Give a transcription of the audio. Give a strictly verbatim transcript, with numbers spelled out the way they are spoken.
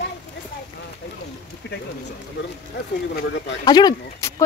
అజుడు.